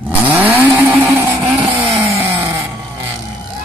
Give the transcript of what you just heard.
(no speech)